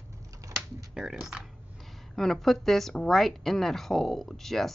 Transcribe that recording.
There it is. I'm going to put this right in that hole, just